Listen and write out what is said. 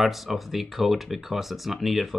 Parts of the code because it's not needed for